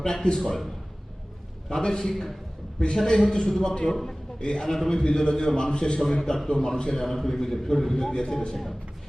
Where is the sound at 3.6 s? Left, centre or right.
Left.